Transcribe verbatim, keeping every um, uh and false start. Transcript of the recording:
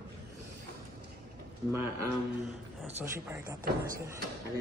My, um... So she probably got the message.